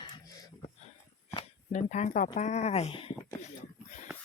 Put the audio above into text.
เดินทางต่อไป